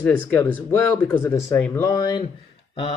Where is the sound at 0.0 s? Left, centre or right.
Centre.